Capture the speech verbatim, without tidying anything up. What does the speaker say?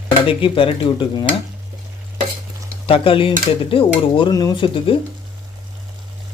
வதக்கி பெரட்டி விட்டுக்குங்க. தக்காளியும் சேர்த்துட்டு ஒரு ஒரு நிமிஷத்துக்கு.